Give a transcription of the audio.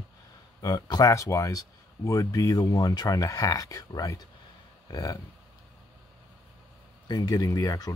class-wise, would be the one trying to hack, right? And getting the actual